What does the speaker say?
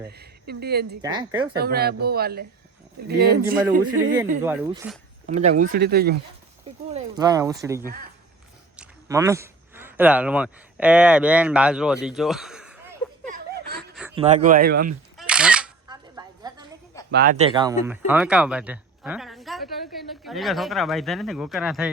DNG. ક્યાં કયો છે? હમણાં બહુ વાલે. ડીએનજી માં ઉછળી જાય ને, જો આડે ઉછળી, અમે જ્યાં ઉછળી થઈ ગયું. કોણ આવ્યું? અહીંયા ઉછળી ગયું મમ્મી. એટલે હાલો મમ્મી, એ બેન બાજરો દીજો, માગવા આવ્યો અમે. હે? બાધે કામ અમે હવે કામ બાધે? હા. અટાણે કઈ નક્કી. એ કે છોકરા બાંધ્યા નથી, ગોકરા થઈ.